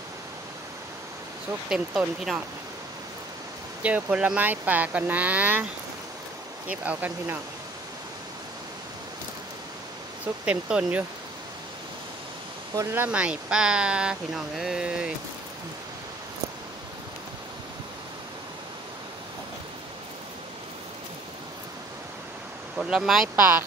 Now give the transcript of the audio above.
สุกเต็มต้นพี่น้อง เจอผลไม้ป่าก่อนนะ เก็บเอากันพี่น้อง สุกเต็มต้นอยู่ ผลไม้ป่าพี่น้องเอ้ย ผลไม้ป่า